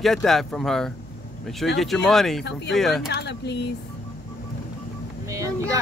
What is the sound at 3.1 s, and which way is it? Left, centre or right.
Speech, left.